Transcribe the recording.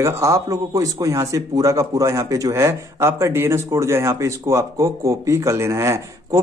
आप लोगों को इसको यहाँ से पूरा का पूरा यहाँ पे जो है आपका DNS code जो है यहाँ पे इसको आपको कॉपी कर लेना है।